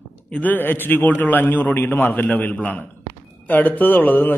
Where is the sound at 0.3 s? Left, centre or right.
Left.